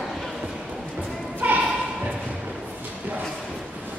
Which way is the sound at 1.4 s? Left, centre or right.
Right.